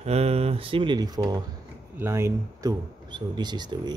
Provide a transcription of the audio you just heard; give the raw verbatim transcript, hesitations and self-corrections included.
Uh, similarly for line two, so this is the way.